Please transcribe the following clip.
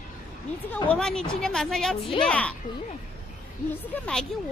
你这个我帮你今天晚上要吃的。不用。你这个买给我。